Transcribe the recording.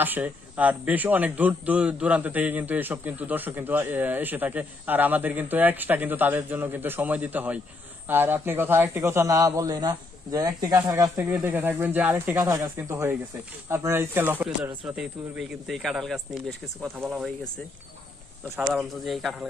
আসে। আর বেশ অনেক দূর দূর দূরান্ত থেকে কিন্তু এসব কিন্তু দর্শক কিন্তু এসে থাকে। আর আমাদের কিন্তু এক্সট্রা কিন্তু তাদের জন্য কিন্তু সময় দিতে হয়। আর আপনি একটি কথা না বললেই না, যে একটি কাঁঠাল গাছ থেকে দেখে থাকবেন যে আরেকটি কাঁঠাল গাছ কিন্তু হয়ে গেছে। আপনারা স্কেল লক্ষ্য। প্রিয় দর্শক শ্রোতা, ইতিপূর্বেই কিন্তু এই কাঁঠাল গাছ নিয়ে বেশ কিছু কথা বলা হয়ে গেছে। তো সাধারণত যে এই কাঁঠাল